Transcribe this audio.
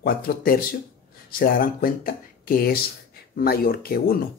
4 tercios, se darán cuenta que es mayor que 1.